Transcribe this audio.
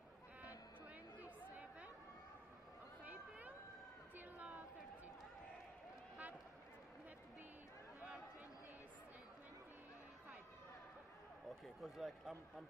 27 of April till 30. But you have to be there 20, 25. Okay, because like I'm